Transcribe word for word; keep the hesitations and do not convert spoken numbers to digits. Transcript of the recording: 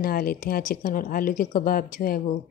बना लेते हैं। चिकन और आलू के कबाब जो है वो।